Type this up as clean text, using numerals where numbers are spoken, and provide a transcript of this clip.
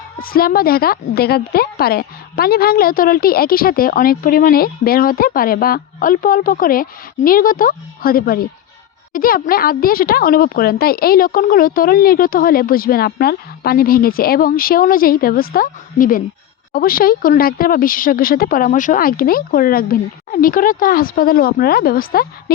স্ল্যাম্বা দেখা দেখা দিতে পারে। পানি ভাঙলেও তরলটি একই সাথে অনেক পরিমাণে বের হতে পারে বা অল্প অল্প করে নির্গত হতে পারে, যদি আপনি হাত দিয়ে সেটা অনুভব করেন। তাই এই লক্ষণগুলো তরল নির্গত হলে বুঝবেন আপনার পানি ভেঙেছে এবং সে অনুযায়ী ব্যবস্থা নেবেন। অবশ্যই কোনো ডাক্তার বা বিশেষজ্ঞের সাথে পরামর্শ আগেই করে রাখবেন। নিকটস্থ হাসপাতালেও আপনারা ব্যবস্থা।